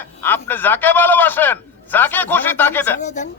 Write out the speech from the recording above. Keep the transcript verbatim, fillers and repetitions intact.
আপনি যাকে ভালোবাসেন, যাকে খুশি তাকে দেন।